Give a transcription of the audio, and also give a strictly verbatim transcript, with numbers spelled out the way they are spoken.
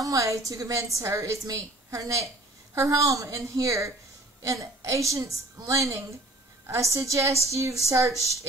Way to convince her it's me, her na- her home in here, in Ancient's Landing. I suggest you search.